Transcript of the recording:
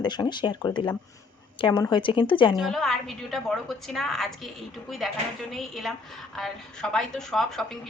সঙ্গে শেয়ার করে দিলাম। কেমন হয়েছে কিন্তু জানিও। চলো আর ভিডিওটা বড় করছি না, আজকে এইটুকুই দেখানোর জন্যই এলাম। আর সবাই তো সব শপিং।